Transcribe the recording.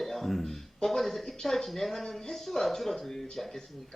법원에서 입찰 진행하는 횟수가 줄어들지 않겠습니까?